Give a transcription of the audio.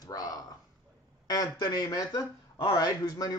Anthony Mantha. All right, who's my new